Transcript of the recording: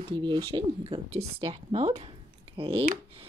Deviation, you go to stat mode. Okay.